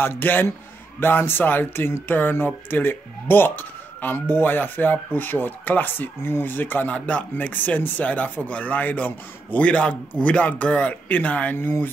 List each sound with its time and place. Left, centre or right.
0.0 s a man's voice: left
6.9 s a man's voice: left